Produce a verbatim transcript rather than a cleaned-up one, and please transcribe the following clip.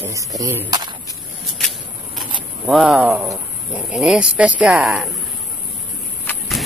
Es krim. Wow, yang ini Space Gun.